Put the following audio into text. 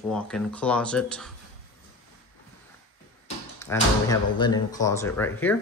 Walk-in closet. And then we have a linen closet right here.